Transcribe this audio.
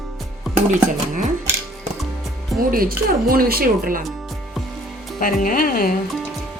மூடி வச்சிடலாங்க. மூடி வச்சுட்டு ஒரு 3 விசில் விட்டுறலாங்க. பாருங்கள்.